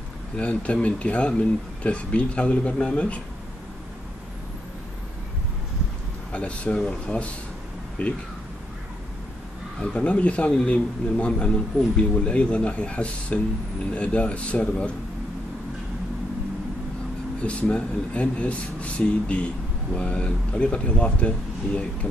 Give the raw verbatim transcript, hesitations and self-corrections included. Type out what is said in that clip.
الآن تم انتهاء من تثبيت هذا البرنامج على ال server الخاص فيك. البرنامج الثاني اللي من المهم أن نقوم به واللي أيضا راح يحسن من أداء ال server اسمه ال N S C D، وطريقة إضافته هي.